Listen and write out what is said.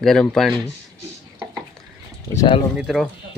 ગરમ પાણી. ચાલો મિત્રો.